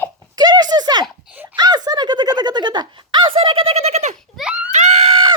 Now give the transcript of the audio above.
Görürsün sen. Al sana gıdı gıdı gıdı gıdı. Al sana gıdı gıdı gıdı. Aa!